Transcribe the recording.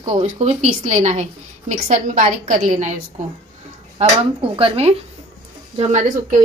इसको भी पीस लेना है, मिक्सर में बारीक कर लेना है इसको। अब हम कुकर में जो हमारे सूखे।